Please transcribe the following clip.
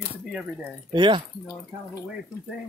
Get to be every day. Yeah. You know, kind of away from things.